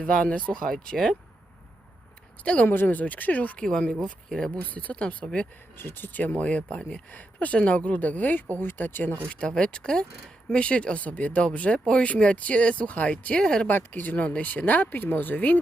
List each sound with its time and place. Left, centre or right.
0.0 s speech: left
2.4 s speech: left
2.6 s speech: left
3.6 s speech: centre
4.7 s speech: left
5.7 s speech: left
6.1 s speech: left
9.3 s speech: centre
13.3 s speech: centre
13.7 s speech: left